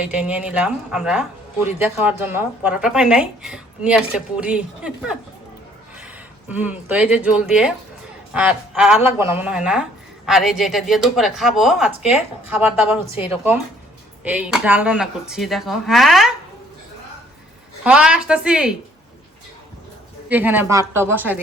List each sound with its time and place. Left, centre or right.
0.0 s a woman's voice: centre
6.5 s a woman's voice: centre
13.1 s speech: centre
14.3 s a woman's voice: centre
17.8 s a woman's voice: centre
20.2 s a woman's voice: centre